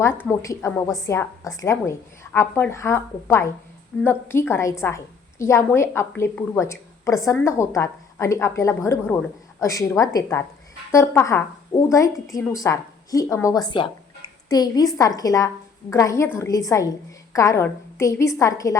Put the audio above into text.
सर्वात मोठी अमावस्या असल्यामुळे आपण हा उपाय नक्की करायचा आहे. यामुळे आपले पूर्वज प्रसन्न होतात आणि आपल्याला भरभरून आशीर्वाद देतात. तर पहा, उदय तिथीनुसार ही अमावस्या 23 तारखेला ग्राह्य धरली जाईल, कारण 23 तारखेला.